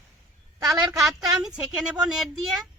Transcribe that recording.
তালের কাঠটা আমি ছেঁকে নেব নেট দিয়ে।